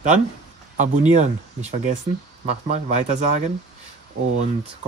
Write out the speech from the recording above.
Dann abonnieren nicht vergessen, macht mal, weitersagen und